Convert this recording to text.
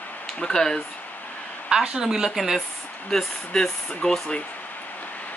Because I shouldn't be looking this ghostly.